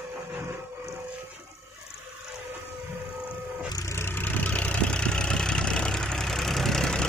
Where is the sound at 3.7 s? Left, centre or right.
Left.